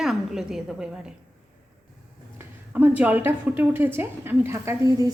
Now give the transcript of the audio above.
আমগুলো দিয়ে দেবো। এবারে আমার জলটা ফুটে উঠেছে, আমি ঢাকা দিয়ে দিয়েছি।